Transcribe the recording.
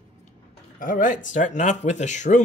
All right, starting off with a shroom.